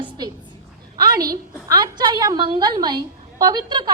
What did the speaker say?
असतेच. आणि आजच्या या मंगलमय पवित्र.